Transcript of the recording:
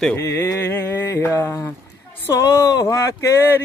Sou vaqueiro.